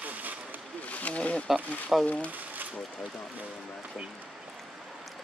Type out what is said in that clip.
ហើយដាក់ទៅ មកថយចង់ដូរមកចេញ។